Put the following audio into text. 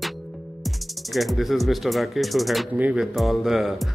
Okay, this is Mr. Rakesh who helped me with all the